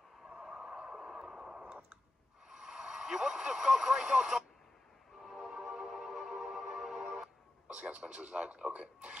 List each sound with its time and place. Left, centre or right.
0.5 s radio: centre
2.5 s speech: centre
5.6 s music: centre
7.6 s speech: right